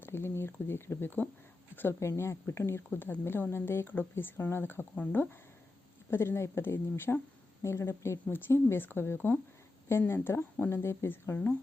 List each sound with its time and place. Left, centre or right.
0.0 s speech: left
2.0 s speech: left